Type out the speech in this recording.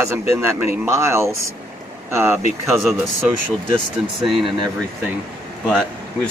Hasn't been that many miles because of the social distancing and everything, but we